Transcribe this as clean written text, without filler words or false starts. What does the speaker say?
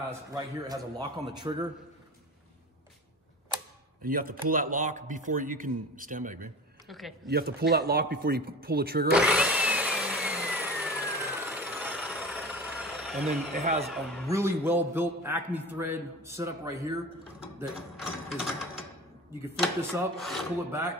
Right here, it has a lock on the trigger. And you have to pull that lock before you can stand back, man. Okay. You have to pull that lock before you pull the trigger up. And then it has a really well-built Acme thread set up right here that is, you can flip this up, pull it back.